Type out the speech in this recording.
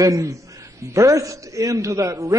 Been birthed into that.